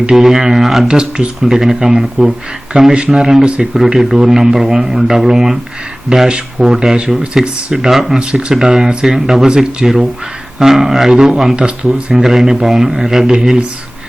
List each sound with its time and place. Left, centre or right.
0.0 s speech: centre
0.9 s speech: centre
8.2 s speech: centre
12.1 s speech: centre